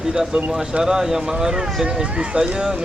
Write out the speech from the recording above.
Tidak bermuasyarah yang ma'ruf dengan isteri saya.